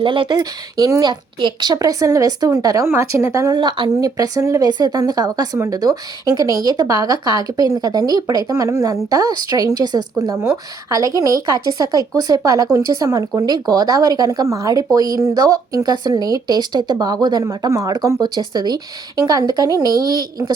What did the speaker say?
పిల్లలైతే ఎన్ని యక్ష ప్రశ్నలు వేస్తూ ఉంటారో, మా చిన్నతనంలో అన్ని ప్రశ్నలు వేసేటందుకు అవకాశం ఉండదు. ఇంకా నెయ్యి అయితే బాగా కాగిపోయింది కదండి. ఇప్పుడైతే మనం అంతా స్ట్రెయిన్ చేసేసుకుందాము. అలాగే నెయ్యి కాచేసాక ఎక్కువసేపు అలాగ ఉంచేసాం అనుకోండి, గోదావరి కనుక మాడిపోయిందో ఇంకా అసలు నెయ్యి టేస్ట్ అయితే బాగోదనమాట, మాడుకంపు వచ్చేస్తుంది. ఇంకా అందుకని నెయ్యి ఇంకా.